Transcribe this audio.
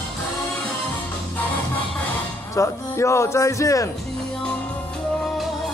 자, 哟，再见。